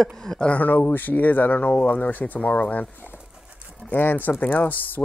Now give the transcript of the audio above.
I don't know who she is. I don't know. I've never seen Tomorrowland. And something else.